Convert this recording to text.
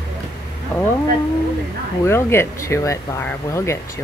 Oh, we'll get to it, Barb. We'll get to